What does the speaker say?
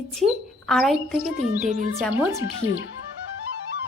দিচ্ছি 2.5 থেকে 3 টেবিল চামচ ঘি।